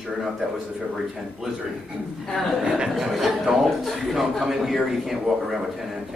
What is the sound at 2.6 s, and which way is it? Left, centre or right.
Speech, centre.